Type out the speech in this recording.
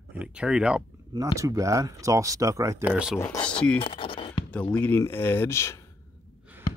And it carried out not too bad. It's all stuck right there. So we'll see the leading edge.